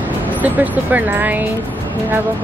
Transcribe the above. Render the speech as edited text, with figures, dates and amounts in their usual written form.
Super, super nice. We have a